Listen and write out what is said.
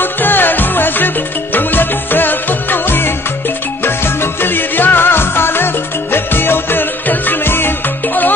الواجب ولا بزاف الطويل، من خدمة اليد يا طالب لبيا ودرت الجميل.